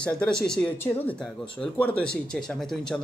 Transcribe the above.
Al tercero decís, che, ¿dónde está el coso? El cuarto decís, che, ya me estoy hinchando.